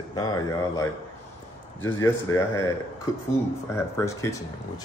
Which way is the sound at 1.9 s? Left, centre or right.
Centre.